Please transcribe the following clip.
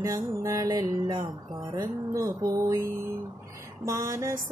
സ്വപ്നങ്ങളെല്ലാം പറന്നുപോയി. മാനസ.